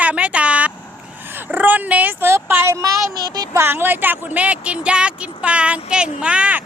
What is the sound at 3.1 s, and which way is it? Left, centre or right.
Speech, right.